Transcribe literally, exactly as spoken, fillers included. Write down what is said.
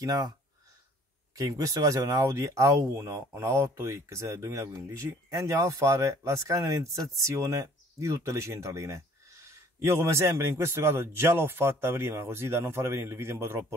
Che in questo caso è un Audi A uno, una otto X del duemilaquindici, e andiamo a fare la scannerizzazione di tutte le centraline. Io come sempre in questo caso già l'ho fatta prima, così da non fare venire il video un po' troppo.